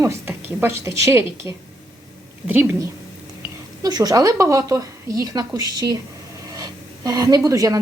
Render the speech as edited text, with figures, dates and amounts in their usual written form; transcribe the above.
Ось такі, бачите, черіки дрібні. Ну що ж, але багато їх на кущі. Не буду ж я на